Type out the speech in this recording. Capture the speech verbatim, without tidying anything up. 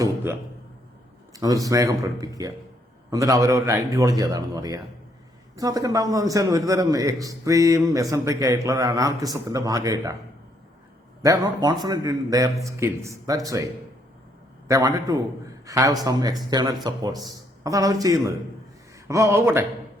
കുത്തുക, അതൊരു സ്നേഹം പ്രകടിപ്പിക്കുക, എന്നിട്ട് അവരവരുടെ ഐഡിയോളജി അതാണെന്ന് പറയുക. ഇതിനകത്തൊക്കെ ഉണ്ടാവുന്നതെന്ന് വെച്ചാൽ ഒരുതരം എക്സ്ട്രീം എസെൻട്രിക് ആയിട്ടുള്ള അനാർക്കിസത്തിന്റെ ഭാഗമായിട്ടാണ്. They are not confident in their skills. That's why they wanted to have some external supports. അതാണ് അവർ ചെയ്യുന്നത്. അപ്പോൾ അതുപോട്ടെ.